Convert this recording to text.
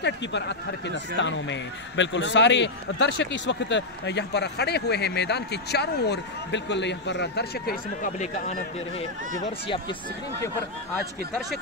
Keeper Athar के दस्तानों में। बिल्कुल सारे दर्शक इस वक्त यहाँ पर खड़े हुए हैं मैदान के चारों ओर। बिल्कुल यहाँ पर दर्शक इस मुकाबले का आनंद ले रहे हैं। व्यूअर्स, ये आपकी स्क्रीन के ऊपर आज के दर्शक।